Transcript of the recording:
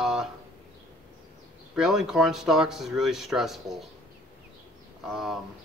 Baling corn stalks is really stressful.